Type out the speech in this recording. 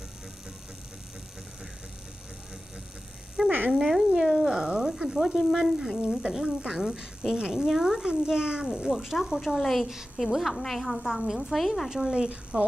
Các bạn nếu như ở thành phố Hồ Chí Minh hoặc những tỉnh lân cận thì hãy nhớ tham gia buổi workshop của Jolie. Thì buổi học này hoàn toàn miễn phí và Jolie hỗ